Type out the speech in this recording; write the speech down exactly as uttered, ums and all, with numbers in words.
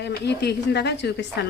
ఇవి తీసిన తర్వాత చూపిస్తాను.